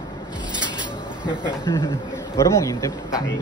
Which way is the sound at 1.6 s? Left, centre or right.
Centre.